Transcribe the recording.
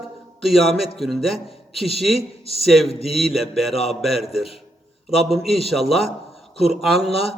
Kıyamet gününde kişi sevdiğiyle beraberdir. Rabbim inşallah Kur'an'la.